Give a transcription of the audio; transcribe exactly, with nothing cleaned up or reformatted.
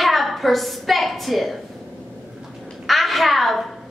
Have perspective. I have.